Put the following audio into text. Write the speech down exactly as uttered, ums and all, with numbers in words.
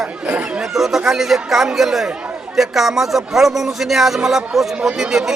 नेतृत्वाखाली जे काम केलंय ते कामाचं फळ म्हणून आज मला पोचपावती देतील.